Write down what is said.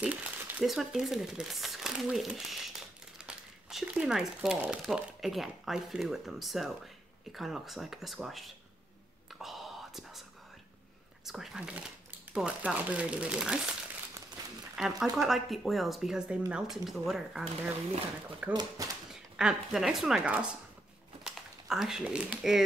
This one is a little bit squished. Should be a nice ball, but again, I flew with them, so it kind of looks like a squashed, oh, it smells so good, squashed pancake. But that'll be really, really nice. I quite like the oils because they melt into the water and they're really kind of quite cool. The next one I got actually is